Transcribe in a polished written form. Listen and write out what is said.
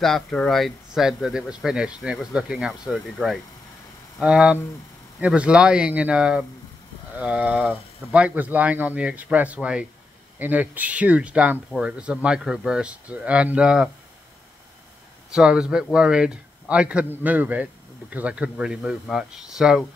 After I said that it was finished and it was looking absolutely great. It was lying in a, the bike was lying on the expressway in a huge downpour. It was a microburst, and so I was a bit worried. I couldn't move it because I couldn't really move much. So